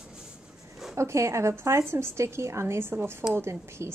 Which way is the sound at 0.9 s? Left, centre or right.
Right.